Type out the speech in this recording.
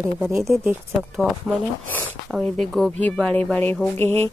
बर। ये दे देख सकथो आप मन ह। अउ ये दे गोभी बड़े बड़े हो गे हे।